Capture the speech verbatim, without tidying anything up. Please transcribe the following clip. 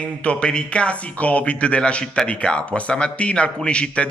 Per i casi Covid della città di Capua. Stamattina alcuni cittadini